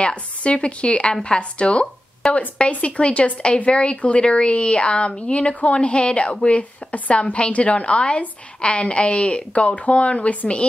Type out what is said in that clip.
Out super cute and pastel. So it's basically just a very glittery unicorn head with some painted on eyes and a gold horn with some